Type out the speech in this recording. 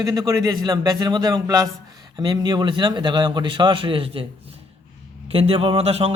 কিন্তু করে দিয়েছিলাম ব্যাচের মধ্যে, এবং প্লাস আমি এমনিও বলেছিলাম। দেখো, অঙ্কটি সরাসরি এসেছে। কেন্দ্রীয় প্রবণতার সংজ্ঞা।